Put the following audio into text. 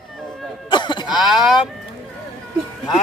থাম।